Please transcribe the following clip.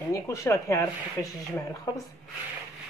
يعني كلشي راه كيعرف كيفاش يجمع الخبز.